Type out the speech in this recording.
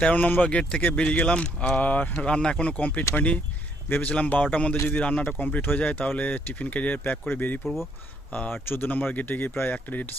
13 নম্বর gate থেকে বেরিয়ে গেলাম, আর রান্না এখনও কমপ্লিট হয়নি। ভেবেছিলাম 12টার মধ্যে যদি রান্নাটা কমপ্লিট হয়ে যায় তাহলে tiffin carrier pack করে বেরিয়ে পড়বো। আর 14 নম্বর গেটে গিয়ে প্রায় 1টা 1:30।